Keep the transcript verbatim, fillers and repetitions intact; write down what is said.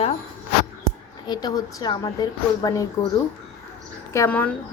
এটা হচ্ছে আমাদের কোরবানির গরু। কেমন?